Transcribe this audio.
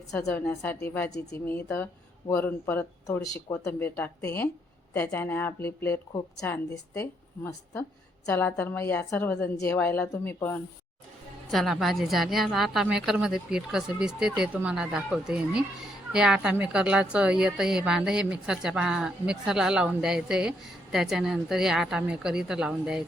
सजवण्यासाठी भाजीची मी इथं वरून परत थोडीशी कोथिंबीर टाकते. त्याच्याने आपली प्लेट खूप छान दिसते, मस्त. चला तर मग या सर्वजण जेवायला तुम्ही पण. चला, भाजी झाली. आता आटा मेकरमध्ये पीठ कसं भिजते ते तुम्हाला दाखवते मी. हे आटा मेकरलाच येतं हे भांडं. हे मिक्सरला लावून द्यायचं आहे. त्याच्यानंतर हे आटा मेकर इथं लावून द्यायचं.